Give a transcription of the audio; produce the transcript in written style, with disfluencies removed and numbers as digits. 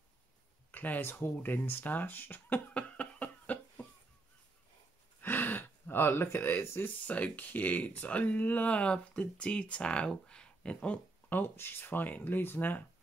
Claire's hoarding stash. Oh, look at this. It's so cute. I love the detail. And oh, she's fighting, losing it.